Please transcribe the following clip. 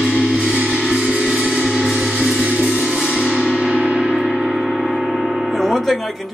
And one thing I can